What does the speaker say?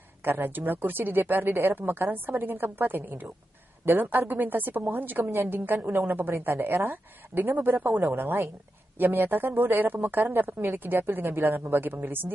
Karena jumlah kursi di DPRD daerah pemekaran sama dengan kabupaten induk. Dalam argumentasi pemohon juga menyandingkan Undang-Undang Pemerintahan Daerah dengan beberapa undang-undang lain yang menyatakan bahwa daerah pemekaran dapat memiliki dapil dengan bilangan pembagi pemilih sendiri.